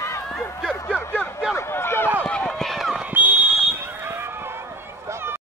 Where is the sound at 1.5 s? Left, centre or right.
Left.